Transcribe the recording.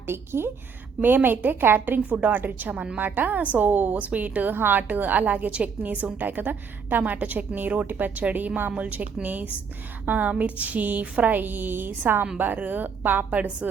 పార్టీకి మేమైతే catering food order ఇచ్చామన్నమాట. So sweet, hot, అలాగే చట్నీస్ ఉంటాయి కదా, టమాటా చట్నీ, రోటి పచ్చడి, మామూలు చట్నీస్, మిర్చి ఫ్రై, సాంబార్, పాపడ్స్.